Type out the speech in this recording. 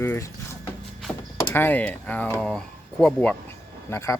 ให้เอาขั้วบวกนะครับ